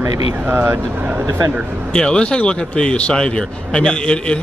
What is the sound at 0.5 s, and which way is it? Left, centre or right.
Speech, right.